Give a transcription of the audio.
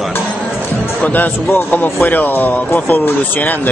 Contanos un poco cómo fue evolucionando.